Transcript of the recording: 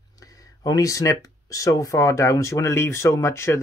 Only snip so far down, so you want to leave so much of